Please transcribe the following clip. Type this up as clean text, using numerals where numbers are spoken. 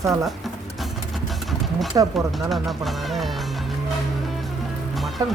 மசாலா முட்டை போடுறதுனால என்ன பண்ணேன் நான், மட்டன்.